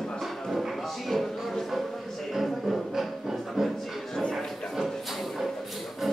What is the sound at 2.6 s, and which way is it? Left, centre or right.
Music, centre.